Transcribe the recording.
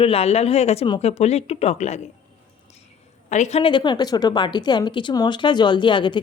লাল লাল হয়ে গেছে, মুখে পড়লে একটু টক লাগে। আর এখানে দেখুন একটা ছোটো বাটিতে আমি কিছু মশলা জল দিয়ে আগে থেকে।